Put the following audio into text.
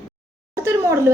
അടുത്തൊരു മോഡൽ.